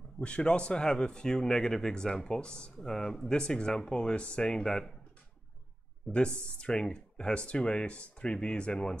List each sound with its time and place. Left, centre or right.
0.2 s speech: centre
6.0 s speech: centre